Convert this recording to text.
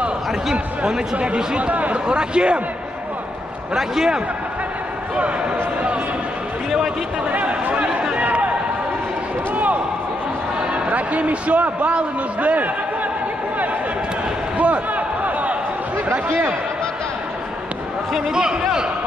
Рахим, он на тебя бежит. Рахим! Рахим! Переводить надо, переводить надо. Рахим, еще баллы нужны. Вот. Рахим! Рахим, иди вперед!